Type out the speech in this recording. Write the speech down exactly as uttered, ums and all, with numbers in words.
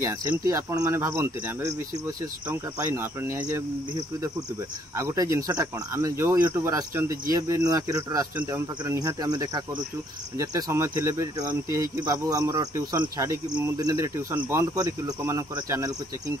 ଆଜ୍ଞା, ସେମିତି ଆପଣମାନେ ଭାବନ୍ତିନି, ଆମେ ବି ବେଶୀ ବେଶୀ ଟଙ୍କା ପାଇନୁ। ଆପଣ ନିହାତି ଭିୟୁକୁ ଦେଖୁଥିବେ। ଆଉ ଗୋଟେ ଜିନିଷଟା କ'ଣ, ଆମେ ଯେଉଁ ୟୁଟ୍ୟୁବର ଆସୁଛନ୍ତି, ଯିଏ ବି ନୂଆ କ୍ରିଏଟର ଆସୁଛନ୍ତି, ଆମ ପାଖରେ ନିହାତି ଆମେ ଦେଖା କରୁଛୁ। ଯେତେ ସମୟ ଥିଲେ ବି ଏମିତି ହେଇକି ବାବୁ ଆମର ଟ୍ୟୁସନ୍ ଛାଡ଼ିକି, ମୁଁ ଦିନେ ଦିନେ ଟ୍ୟୁସନ୍ ବନ୍ଦ କରିକି ଲୋକମାନଙ୍କର ଚ୍ୟାନେଲକୁ ଚେକିଂ।